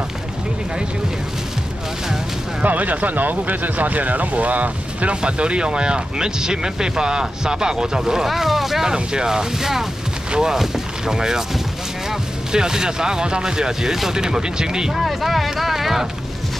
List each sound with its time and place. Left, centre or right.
2.6 s speech: right
5.2 s speech: right; by 8.8 s centre
8.8 s speech: centre
15.0 s speech: centre